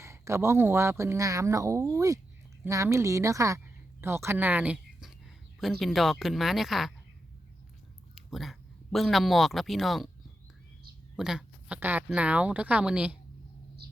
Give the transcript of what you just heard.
ก็บ่ฮู้ว่าเพิ่นงามเนาะโอ้ย งามอีหลีเนาะค่ะ ดอกคะน้านี่ เพิ่นเป็นดอกขึ้นมาเนี่ยค่ะ พู้นน่ะเบิ่งน้ำหมอกแล้วพี่น้อง พู้นน่ะอากาศหนาวเด้อค่ะมื้อนี้